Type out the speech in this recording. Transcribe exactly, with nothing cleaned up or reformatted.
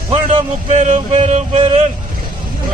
ఒకటి ముప్పై ముప్పై ముప్పై.